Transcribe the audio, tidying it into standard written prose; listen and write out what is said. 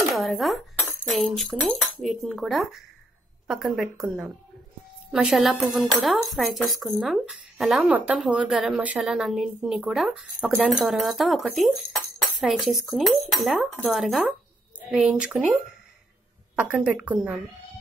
దోరగా వేయించుకుని వీటిని కూడా పక్కన పెట్టుకుందాం. మసాలా పువ్వును కూడా ఫ్రై చేసుకుందాం. అలా మొత్తం హోల్ గరం మసాలా అన్నింటినీ కూడా ఒకదాని తర్వాత ఒకటి ఫ్రై చేసుకుని ఇలా దోరగా వేయించుకుని పక్కన పెట్టుకుందాం.